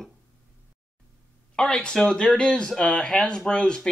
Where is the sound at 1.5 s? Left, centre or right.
Centre.